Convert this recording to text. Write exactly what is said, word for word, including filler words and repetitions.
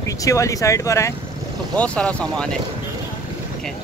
पीछे वाली साइड पर आए तो बहुत सारा सामान है।